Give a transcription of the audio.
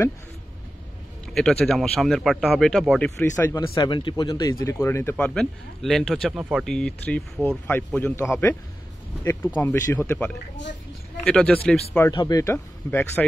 এটা হচ্ছে জামার সামনের পার্টটা হবে। এটা body free size, মানে 70 পর্যন্ত ইজিলি করে নিতে পারবেন। লেন্থ হচ্ছে আপনার 43, 4, 5 পর্যন্ত হবে, একটু কম বেশি হতে পারে। এটা হচ্ছে স্লিভস পার্ট হবে, এটা ব্যাক সাইড।